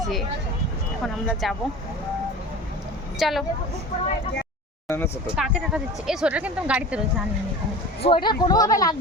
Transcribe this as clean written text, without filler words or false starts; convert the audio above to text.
যে এখন আমরা যাব, চলো। কাকে টাকা দিচ্ছে? এই সোয়েটার কিন্তু আমি গাড়িতে রয়েছে, আনিনি এখানে। সোয়েটার কোনোভাবে লাগবে।